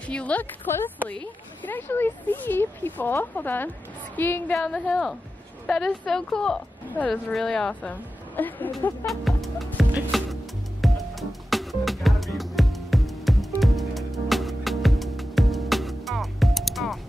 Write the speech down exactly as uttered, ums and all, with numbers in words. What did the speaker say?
If you look closely, you can actually see people, hold on, skiing down the hill. That is so cool. That is really awesome.